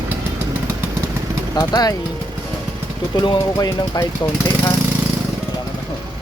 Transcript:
Tatay, tutulungan ko kayo ng kahit konti ha. Salamat ako.